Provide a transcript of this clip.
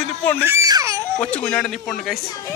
നിപ്പുണ്ട്, കൊച്ചു കുഞ്ഞായിട്ട് നിപ്പുണ്ട് ഗൈസ്.